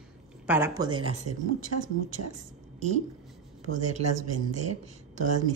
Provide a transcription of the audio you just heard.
Para poder hacer muchas, muchas y poderlas vender todas mis.